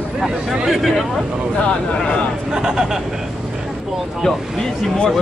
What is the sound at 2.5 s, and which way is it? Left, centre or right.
Speech, centre.